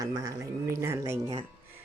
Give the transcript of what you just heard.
มาอะไรนู่นนี่นั่นอะไรเงี้ย